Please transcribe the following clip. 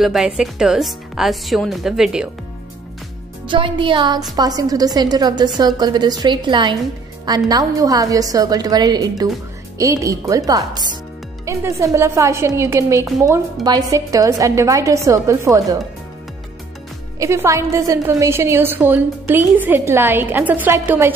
Bisectors as shown in the video. Join the arcs passing through the center of the circle with a straight line, and now you have your circle divided into 8 equal parts. In the similar fashion, you can make more bisectors and divide your circle further. If you find this information useful, please hit like and subscribe to my